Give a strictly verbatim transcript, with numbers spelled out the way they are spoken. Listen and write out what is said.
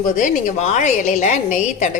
போது நீங்கள் வாழை இலையில நெய் தடவி.